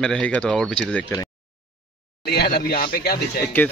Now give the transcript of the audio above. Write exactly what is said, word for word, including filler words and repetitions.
में रहेगा तो और भी चीज़ें देखते रहेंगे। यार अब यहाँ पे क्या बेचेंगे?